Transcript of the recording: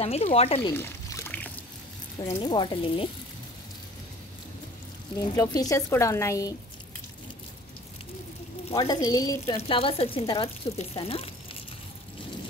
ఇది water lily చూడండి, water lily. దీంట్లో ఫిషెస్ కూడా ఉన్నాయి. Water lily flowers వచ్చిన తర్వాత చూపిస్తాను.